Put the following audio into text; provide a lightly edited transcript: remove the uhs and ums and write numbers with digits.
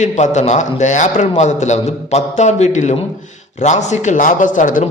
பார்த்தோன்னா இந்த ஏப்ரல் மாதத்துல வந்து 10ஆம் வீட்டிலும் ராசிக்கு லாபஸ்தானத்திலும்.